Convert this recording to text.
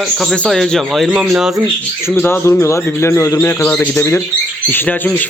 Kafese ayıracağım. Ayırmam lazım çünkü daha durmuyorlar. Birbirlerini öldürmeye kadar da gidebilir. Dişiler çünkü.